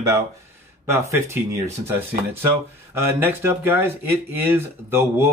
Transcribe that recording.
About 15 years since I've seen it. So next up, guys, it is The Wolf.